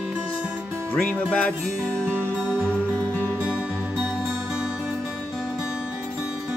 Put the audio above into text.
Dream about you.